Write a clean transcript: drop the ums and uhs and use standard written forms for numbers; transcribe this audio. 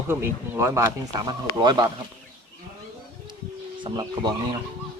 เพิ่มอีก100 บาทเป็น3,600 บาทครับ สำหรับกระบอกนี้เนาะ